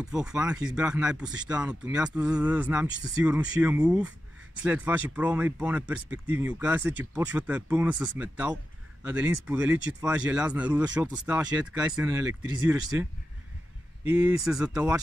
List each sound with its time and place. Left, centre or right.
0.0 s speech: centre
14.1 s speech: centre